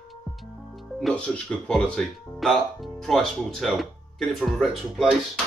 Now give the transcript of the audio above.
Not such good quality, but price will tell. Get it from a reputable place.